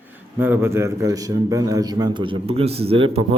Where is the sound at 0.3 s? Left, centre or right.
Centre.